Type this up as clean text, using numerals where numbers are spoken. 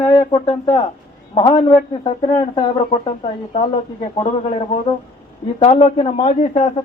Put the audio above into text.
ನ್ಯಾಯ ಕೊಟ್ಟಂತ ಮಹಾನ್ ವ್ಯಕ್ತಿ ಸತ್ಯನಾರಾಯಣ ಸಾಹೇಬರು ಕೊಟ್ಟಂತ ಈ ತಾಲೂಕಿಗೆ ಕೊಡುಗೆಗಳಿರ್ಬೋದು. ಈ ತಾಲೂಕಿನ ಮಾಜಿ ಶಾಸಕ.